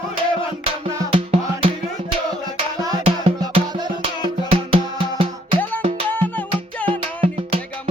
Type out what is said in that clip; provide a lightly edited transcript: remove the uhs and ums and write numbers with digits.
రేవంతన్న, మా నిరుద్యోగ కళాకారుల బాధలు తీర్చవన్నా. తెలంగాణ వచ్చేనాని తెగ.